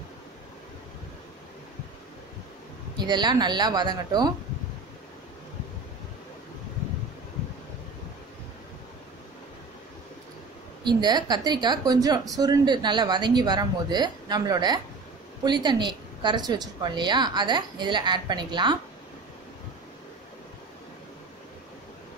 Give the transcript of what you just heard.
இதெல்லாம் நல்லா வதங்கட்டும். இந்த கத்திரிக்காய் கொஞ்சம் சுருண்டு நல்லா வதங்கி வரும்போது நம்மளோட புளி தண்ணி கரைச்சி வச்சுருக்கோம் இல்லையா, அதை இதில் ஆட் பண்ணிக்கலாம்.